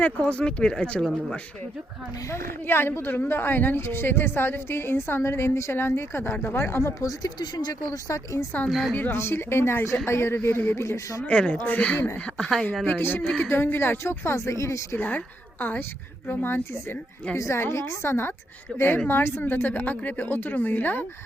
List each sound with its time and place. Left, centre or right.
0.0 s speech: centre
2.3 s a woman's voice: left
7.0 s speech: left
8.7 s a woman's voice: centre
9.0 s a woman's voice: left
10.8 s speech: left
11.2 s speech: centre
12.4 s a woman's voice: centre
12.8 s a woman's voice: left
14.9 s speech: left
16.2 s speech: left
17.3 s a woman's voice: left
18.7 s speech: centre
19.0 s speech: left